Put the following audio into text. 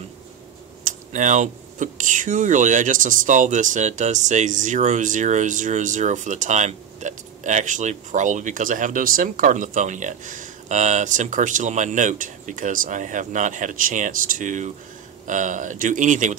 Now, peculiarly, I just installed this and it does say 0000 for the time. That's actually probably because I have no SIM card on the phone yet. SIM card's still in my note because I have not had a chance to do anything with